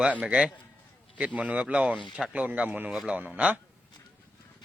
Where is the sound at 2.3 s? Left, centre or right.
Centre.